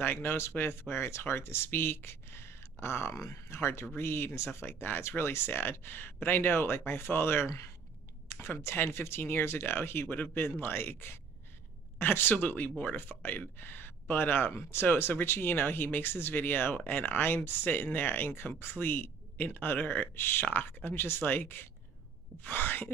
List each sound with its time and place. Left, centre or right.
0.0 s speech: left
13.6 s speech: left
14.5 s speech: left
14.9 s speech: left